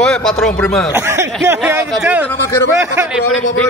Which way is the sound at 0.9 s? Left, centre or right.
Right.